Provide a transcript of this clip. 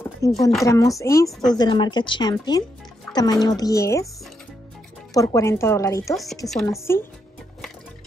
Encontramos estos de la marca Champion, tamaño 10, por 40 dolaritos, que son así.